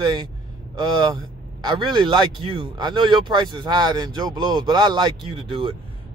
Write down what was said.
Say, I really like you. I know your price is higher than Joe Blow's, but I like you to do it.